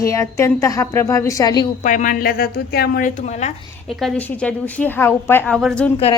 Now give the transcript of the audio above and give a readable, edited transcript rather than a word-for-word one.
अत्यंत हा प्रभावीशाली उपाय मानला जातो, त्यामुळे तुम्हाला एकादशीच्या दिवशी हा उपाय आवर्जून करा.